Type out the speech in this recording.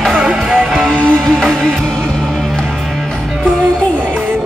短短的。